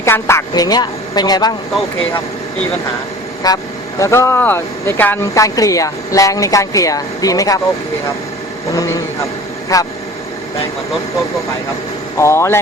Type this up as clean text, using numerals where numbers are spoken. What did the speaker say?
การตักอย่างเงี้ยเป็นไงบ้าง ก็โอเคครับไม่มีปัญหา ครับ แล้วก็ในการเกลี่ยแรงในการเกลี่ยดีไหมครับ ก็โอเคครับปกติดีครับ ครับ แรงเหมือนรถทั่วไปครับ อ๋อแรง